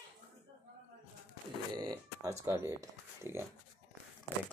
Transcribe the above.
ये आज का डेट है, ठीक है।